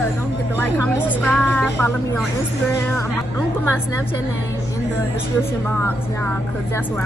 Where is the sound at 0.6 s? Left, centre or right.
Centre.